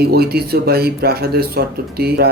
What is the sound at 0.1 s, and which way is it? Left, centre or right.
Speech, right.